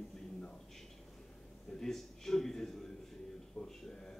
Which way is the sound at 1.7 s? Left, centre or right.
Centre.